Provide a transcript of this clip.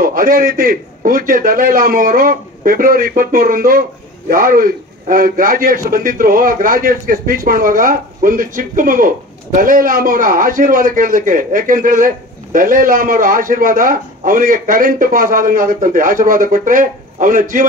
ಅದೇ ರೀತಿ ಪೂಜ್ಯ ದಲೈಲಾಮ ಅವರು ಫೆಬ್ರವರಿ 23ರಂದು ಯಾರು ಗ್ರಾಜುಯೇಟ್ಸ್ ಬಂದಿದ್ರು, ಆ ಗ್ರಾಜುಯೇಟ್ಸ್ಗೆ ಸ್ಪೀಚ್ ಮಾಡುವಾಗ ಒಂದು ಚಿಕ್ಕ ಮಗು ದಲೈಲಾಮ ಅವರ ಆಶೀರ್ವಾದ ಕೇಳೋದಕ್ಕೆ, ಯಾಕೆಂತ ಹೇಳಿದ್ರೆ ದಲೈಲಾಮ ಅವರ ಆಶೀರ್ವಾದ ಅವನಿಗೆ ಕರೆಂಟ್ ಪಾಸ್ ಆದಂಗ ಆಗುತ್ತಂತೆ. ಆಶೀರ್ವಾದ ಕೊಟ್ರೆ ಅವನ ಜೀವನ.